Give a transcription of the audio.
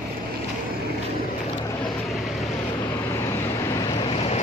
(no speech)